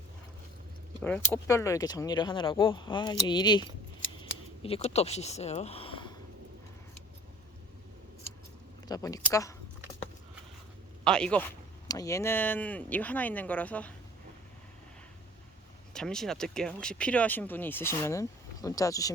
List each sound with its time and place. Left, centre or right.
1.0 s speech: centre
4.2 s a sound: centre
8.9 s speech: centre
11.0 s speech: centre
15.9 s speech: centre